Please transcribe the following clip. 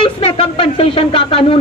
इसमें कंपनसेशन का कानून।